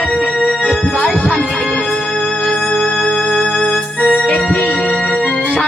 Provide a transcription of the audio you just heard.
একটিবার স্বামীকে ডেকে। একটি।